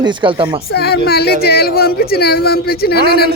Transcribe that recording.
తీసుకెళ్తామ్మా. Sir మళ్ళీ jail పంపించిన, అది పంపించిన నన్ను.